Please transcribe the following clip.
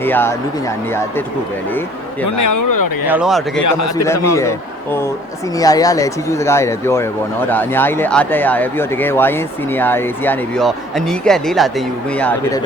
နေရာအနုပညာနေရာအသစ်တစ်ခုပဲလေ။ တို့နှစ်ယောက်လုံးတော့တကယ် နှစ်ယောက်လုံးကတော့တကယ် chemistry လည်းမိတယ်ဟိုစီနီယာတွေကလည်းချီးကျူးစကားတွေလည်းပြောတယ်ပေါ့နော်ဒါအများကြီးလည်းအားတက်ရတယ်ပြီးတော့တကယ်ဝါရင့်စီနီယာတွေဆီကနေပြီးတော့အနီးကပ်လေးလာသင်ယူခွင့်ရဖြစ်တဲ့။